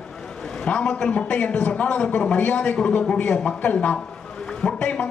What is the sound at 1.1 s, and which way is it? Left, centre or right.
A man's voice, left.